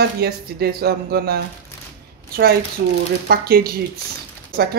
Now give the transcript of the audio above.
Yesterday, so I'm gonna try to repackage it. So I